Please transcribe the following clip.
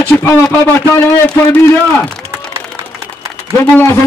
Bate palma pra batalha aí, família! Vamos lá, vamos.